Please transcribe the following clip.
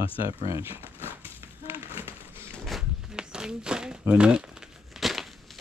That branch. Huh. Your swing chair? Wasn't it?